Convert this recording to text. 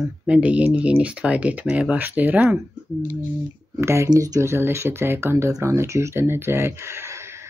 Mən də yeni-yeni istifadə etməyə başlayıram. Dəriniz gözəlləşəcək, qan dövranı güclənəcək.